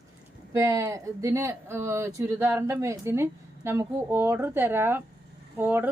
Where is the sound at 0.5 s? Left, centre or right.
Centre.